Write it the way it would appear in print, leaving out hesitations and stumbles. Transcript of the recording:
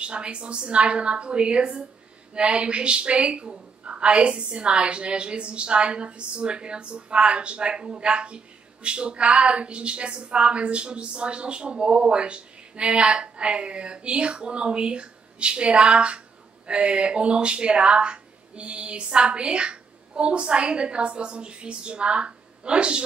Justamente são sinais da natureza, né? E o respeito a esses sinais, né? Às vezes a gente está ali na fissura querendo surfar, a gente vai para um lugar que custou caro, que a gente quer surfar, mas as condições não estão boas, né? Ir ou não ir, esperar ou não esperar, e saber como sair daquela situação difícil de mar antes de